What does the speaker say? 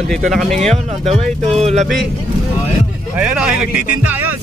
Dito na kami ngayon on the way to Labi. Ayun o, nagtitinda ayun.